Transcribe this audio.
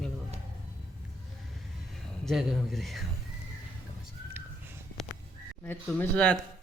जय गगनगिरी. नाही, तुम्ही सुद्धा.